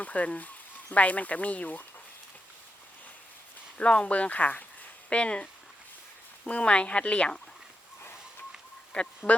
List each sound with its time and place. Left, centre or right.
0.0 s speech: left
3.8 s speech: left
6.5 s speech: left
8.9 s a sound: left